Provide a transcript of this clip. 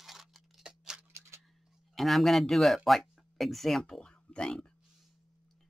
And I'm going to do a like example thing.